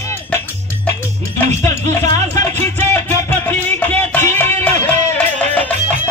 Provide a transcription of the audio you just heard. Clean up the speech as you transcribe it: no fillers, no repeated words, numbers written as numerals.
दुष्ट दुशासन खींचे द्रौपदी के चीर हो।